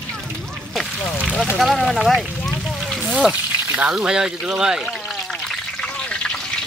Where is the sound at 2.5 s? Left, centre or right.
Centre.